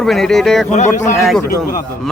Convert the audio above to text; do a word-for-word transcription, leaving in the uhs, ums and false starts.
করবেন এটা এটা এখন বর্তমান কি করবেন? একদম।